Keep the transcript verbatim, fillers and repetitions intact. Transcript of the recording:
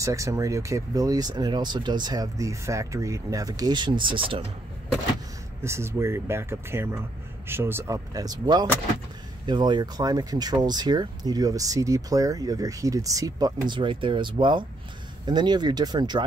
X M radio capabilities, and it also does have the factory navigation system. This is where your backup camera shows up as well. You have all your climate controls here. You do have a C D player. You have your heated seat buttons right there as well. And then you have your different drive.